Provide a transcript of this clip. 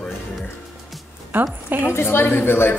Right here. Okay. I'm gonna leave it like